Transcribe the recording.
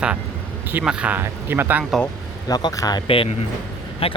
ษัทที่มาขายที่มาตั้งโต๊ะ แล้วก็ขายเป็น ให้กับ